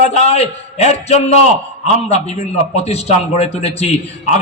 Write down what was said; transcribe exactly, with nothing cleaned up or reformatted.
যায়, এর জন্য আমরা বিভিন্ন প্রতিষ্ঠান গড়ে তুলেছি।